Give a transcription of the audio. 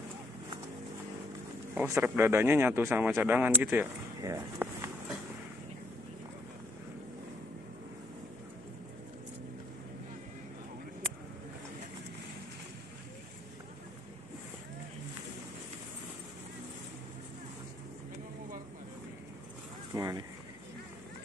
Oh, strap dadanya nyatu sama cadangan gitu ya? Ya. Mana nih?